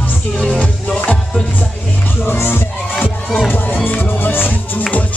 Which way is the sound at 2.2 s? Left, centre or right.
Left.